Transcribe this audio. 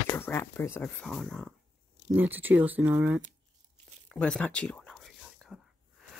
Your wrappers are falling out. Yeah, it's a Cheetos thing, alright. But it's not Cheeto enough. You gotta cut.